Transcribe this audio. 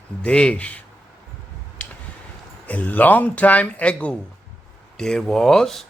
Desh. A long time ago, there was